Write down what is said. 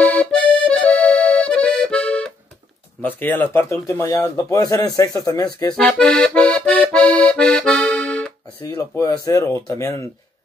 Más que ya en la parte última ya lo puede hacer en sextas también, es que es así lo puede hacer, o también.